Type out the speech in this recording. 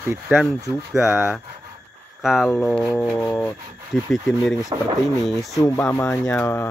Dan juga kalau dibikin miring seperti ini, seumpamanya